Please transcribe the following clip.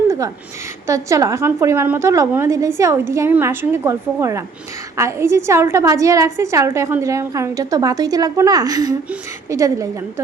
বন্ধুগণ। তো চলো এখন পরিমাণ মতো লবণও দিলেছি। ওইদিকে আমি মার সঙ্গে গল্প করলাম। আর এই যে চাউলটা ভাজিয়ে রাখছি, চাউলটা এখন দিলাম, কারণ এটা তো ভাত হইতে লাগবো না, এটা দিলাম। তো।